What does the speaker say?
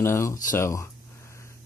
So.